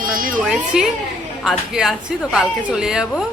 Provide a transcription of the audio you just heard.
আমি রয়েছি, আজকে আছি, তো কালকে চলে যাব।